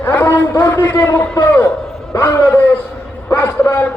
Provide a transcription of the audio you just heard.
এবং দুর্নীতি মুক্ত বাংলাদেশ বাস্তবায়ন।